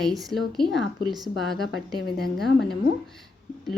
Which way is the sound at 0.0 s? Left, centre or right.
Centre.